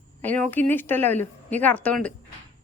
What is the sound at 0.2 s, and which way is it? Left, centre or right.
A woman's voice, centre.